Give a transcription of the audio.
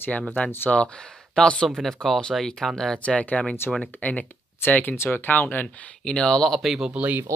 ATM event. So that's something, of course, you can't take into account. And, you know, a lot of people believe